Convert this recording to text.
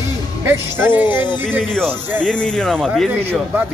5 tane 50 1 milyon. Size. 1 milyon ama 1 milyon. Bak.